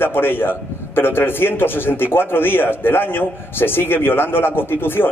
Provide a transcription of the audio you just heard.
Por ella, pero 364 días del año se sigue violando la Constitución.